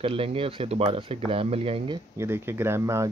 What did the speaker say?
कर लेंगे, उसे दोबारा से ग्राम में ले आएंगे। ये देखिए ग्राम में आ।